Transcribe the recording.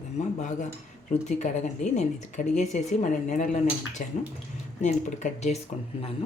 బాగా రుద్ది కడగండి. నేను ఇది కడిగేసేసి మన నీళ్ళలోనే ఉంచాను. నేను ఇప్పుడు కట్ చేసుకుంటున్నాను.